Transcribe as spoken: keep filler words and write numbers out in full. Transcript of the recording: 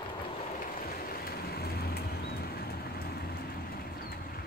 (no speech)